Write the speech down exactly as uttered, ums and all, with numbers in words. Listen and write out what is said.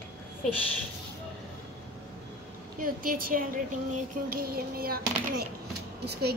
Fish. ये उतनी अच्छी हैंड राइटिंग नहीं है क्योंकि ये मेरा, मैं इसको एक।